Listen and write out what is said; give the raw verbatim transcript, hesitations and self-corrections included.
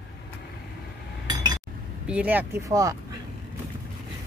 ปีแรกที่พ่อ